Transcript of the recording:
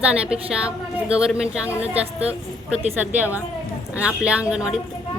जाण्यापेक्षा गव्हर्नमेंटच्या अंगणवाडीत जास्त प्रतिसाद द्यावा आणि आपल्या अंगणवाडीत.